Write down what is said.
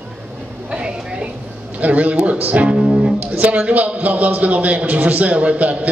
Okay, you ready? And it really works. It's on our new album called Love's Middle Name, which is for sale right back there.